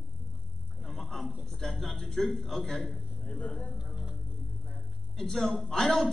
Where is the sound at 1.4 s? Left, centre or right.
Centre.